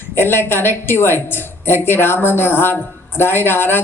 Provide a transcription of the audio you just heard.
ಎಲ್ಲ ಕನೆಕ್ಟಿವ್ ಆಯ್ತು. ಯಾಕೆ ರಾಮನ ರಾಯರ.